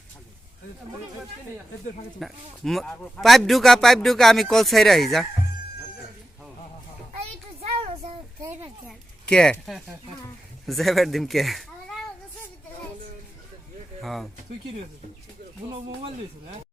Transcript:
Pipe ঢুকা, pipe ঢুকা, আমি কল ছাইরা আহি যা। কে যাইবার দিম কে? হ্যাঁ। তুই কি নিয়েছিস? মোবাইল নিয়েছিস না?